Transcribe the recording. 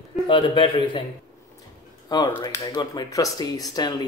The battery thing. Alright, I got my trusty Stanley